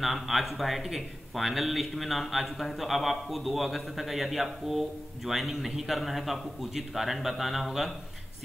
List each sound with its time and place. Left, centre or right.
0.0 s a man's voice: centre